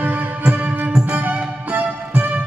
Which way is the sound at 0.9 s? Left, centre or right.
Right.